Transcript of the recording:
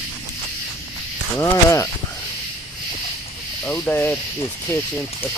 All right. Old Dad is catching a